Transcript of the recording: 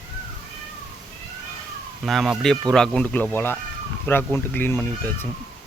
நாம் அப்படியே புறா கூண்டுக்குள்ளே போகலாம். புறா கூண்டு க்ளீன் பண்ணி விட்டாச்சுங்க.